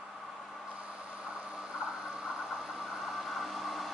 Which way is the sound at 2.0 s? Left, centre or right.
Centre.